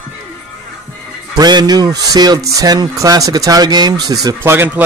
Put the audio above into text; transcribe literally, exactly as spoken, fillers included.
Brand new sealed ten classic Atari games. It's a plug and play.